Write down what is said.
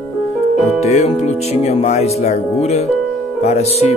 O templo tinha mais largura para se